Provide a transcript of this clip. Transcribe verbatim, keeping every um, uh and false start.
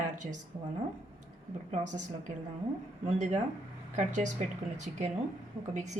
తయారు చేసుకోవాలా. ఇప్పుడు ప్రాసెస్లోకి వెళ్దాము. ముందుగా కట్ చేసి పెట్టుకున్న చికెను ఒక మిక్సీ.